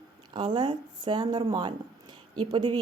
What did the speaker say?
Але це нормально. І подивіться,